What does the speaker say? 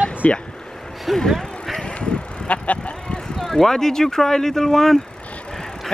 Yeah. Why did you cry, little one?